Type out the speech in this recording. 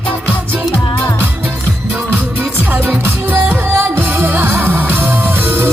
하지 마. 너를 잡을 줄 아냐.